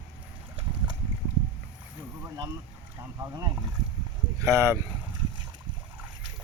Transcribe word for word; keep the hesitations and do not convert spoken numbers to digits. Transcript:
อยู่ก็น้ำตามเขาทั้งนั้น ครับ